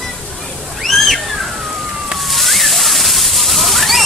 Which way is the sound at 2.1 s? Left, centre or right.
Centre.